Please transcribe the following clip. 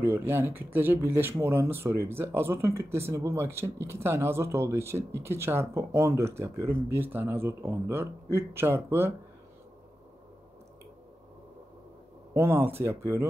Yani kütlece birleşme oranını soruyor bize. Azotun kütlesini bulmak için 2 tane azot olduğu için 2 çarpı 14 yapıyorum. Bir tane azot 14. 3 çarpı 16 yapıyorum.